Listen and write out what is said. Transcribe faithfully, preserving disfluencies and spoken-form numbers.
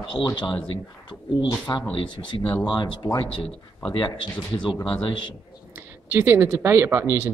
Apologising to all the families who've seen their lives blighted by the actions of his organisation. Do you think the debate about News